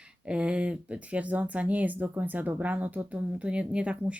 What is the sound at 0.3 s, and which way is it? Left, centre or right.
Speech, centre.